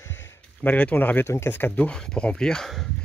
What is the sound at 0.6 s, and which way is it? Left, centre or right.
Speech, left.